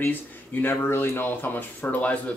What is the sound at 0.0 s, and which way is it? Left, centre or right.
Speech, left.